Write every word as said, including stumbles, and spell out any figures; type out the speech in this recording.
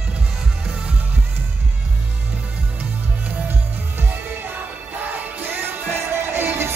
(no speech)